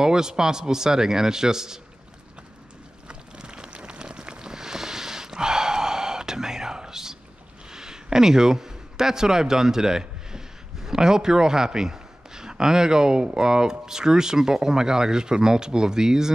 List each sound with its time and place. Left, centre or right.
0.0 s a man's voice: centre
3.1 s a sound: right
7.7 s a man's voice: centre